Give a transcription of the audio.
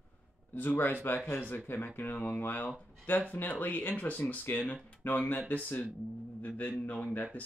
Zubra is back, has came back in a long while. Definitely interesting skin, knowing that this is.